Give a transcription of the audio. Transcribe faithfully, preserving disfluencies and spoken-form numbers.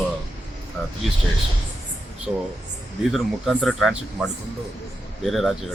Three states. So Bidar ಮುಖಾಂತರ transit ಮಾಡಿಕೊಂಡು ಬೇರೆ ರಾಜ್ಯಗಳಿಗೆ.